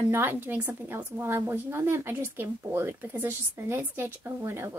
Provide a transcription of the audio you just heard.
I'm not doing something else while I'm working on them, I just get bored because it's just the knit stitch over and over.